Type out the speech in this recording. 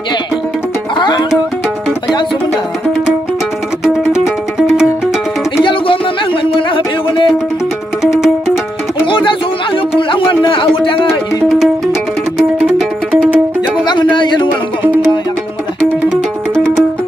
Yeah. Ah, ya sumna. Yalgo ma man wana be wone. Ngoda so ma yo kum la wana awutanga yi. Ya bo bang na yen wan go.